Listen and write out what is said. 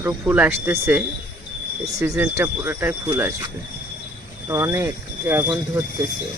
ফুল আসতেছে, এই সিজনটা পুরোটাই ফুল আসবে। অনেক ড্রাগন ধরতেছে।